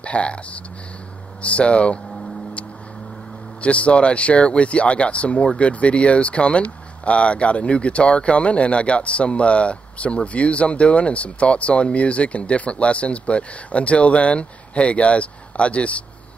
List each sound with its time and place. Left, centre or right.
0.0 s speech: left
1.4 s speech: left
3.6 s speech: left